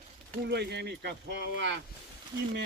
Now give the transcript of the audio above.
ผู้รวยแห่งนี้ก็เพราะว่าอีแม่